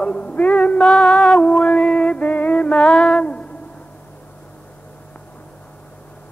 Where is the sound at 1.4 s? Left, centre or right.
Centre.